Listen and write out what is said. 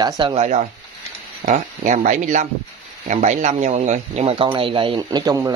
Đã sơn lại rồi. Đó, 1075, 1075 nha mọi người. Nhưng mà con này là nói chung.